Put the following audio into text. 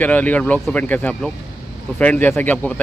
Channel Aligarh blog. तो friend कैसे हैं आप लोग? तो फ्रेंड जैसा कि आपको पता।